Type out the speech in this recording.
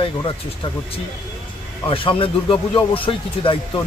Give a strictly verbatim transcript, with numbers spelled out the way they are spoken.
ঘোরার চেষ্টা করছি। আর সামনে দুর্গাপুজো, অবশ্যই কিছু দায়িত্ব।